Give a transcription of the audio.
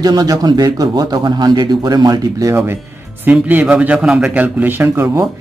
জন্য যখন বের করব তখন 100 উপরে মাল্টিপ্লাই হবে। সিম্পলি এভাবে যখন আমরা ক্যালকুলেশন করব,